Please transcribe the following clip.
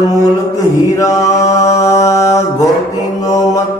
مولک ہیرا، گر دین و مت۔